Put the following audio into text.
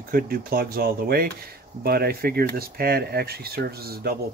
Could do plugs all the way, but I figure this pad actually serves as a double